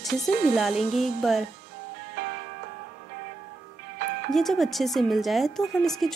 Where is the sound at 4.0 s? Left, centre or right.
Right.